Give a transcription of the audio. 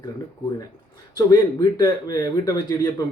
என்று கூறினார். So van வீட்டை வச்சு இடியப்பம்.